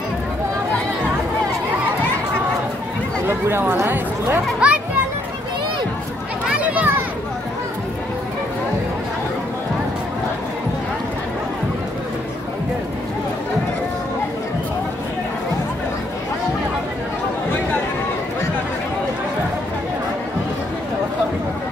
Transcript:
এগুলো বুড়ামালা স্কুলে।